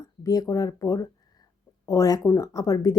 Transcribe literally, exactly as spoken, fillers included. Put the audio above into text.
বিয়ে করার পর ওর এখন আবার বিদেশ।